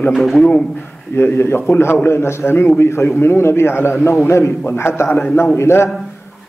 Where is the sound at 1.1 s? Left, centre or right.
Left.